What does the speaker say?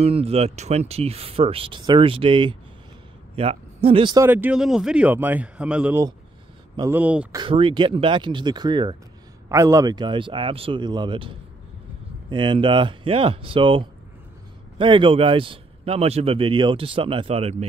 The 21st, Thursday. Yeah, and I just thought I'd do a little video of my little career, getting back into the career. I love it, guys. I absolutely love it. And yeah, so there you go, guys. Not much of a video, just something I thought I'd make.